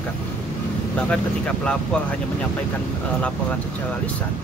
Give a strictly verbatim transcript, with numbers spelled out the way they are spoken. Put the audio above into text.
Hukum. Bahkan ketika pelapor hanya menyampaikan uh, laporan secara lisan,